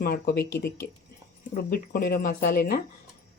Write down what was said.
ಮಾಡ್ಕೋಬೇಕು. ಇದಕ್ಕೆ ರುಬ್ಬಿಟ್ಕೊಂಡಿರೋ ಮಸಾಲೆನ.